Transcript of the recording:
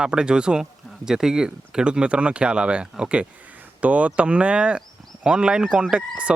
આપણે જોઈશું, જેથી ખેડૂત મિત્રોને ખ્યાલ આવે. ઓકે, તો તમને ઓનલાઈન કોન્ટેક્ટ.